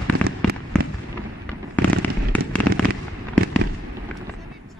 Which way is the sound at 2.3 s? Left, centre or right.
Centre.